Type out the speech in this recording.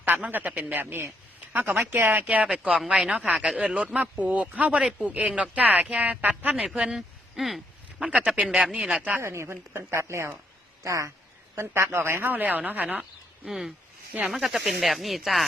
ตัดมันก็จะเป็นแบบนี้เฮาก็มาแก่แก่ไปกองไว้เนาะค่ะก็เอิ้นรถมาปลูกเฮาบ่ได้ปลูกเองดอกจ้าแค่ตัดพันธุ์ให้เพิ่น มันก็จะเป็นแบบนี้ล่ะจ้านี่เพิ่นตัดแล้วจ้าเพิ่นตัดออกให้เฮาแล้วเนาะค่ะเนาะ เนี่ยมันก็จะเป็นแบบนี้จ้า